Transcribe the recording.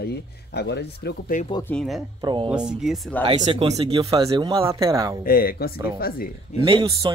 Aí, agora eu despreocupei um pouquinho, né? Pronto. Consegui esse lado. Aí você conseguiu fazer uma lateral. É, consegui Pronto. Fazer. Meio sonho.